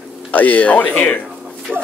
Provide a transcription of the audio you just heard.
Yeah. I want to hear.